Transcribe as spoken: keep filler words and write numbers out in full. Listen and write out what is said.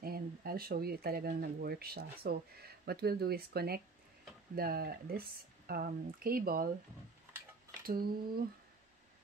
And I'll show you talagang nag-work siya. So, what we'll do is connect the this um, cable to.